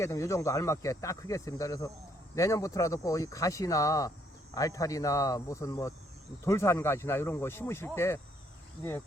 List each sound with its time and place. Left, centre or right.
0.0 s speech: centre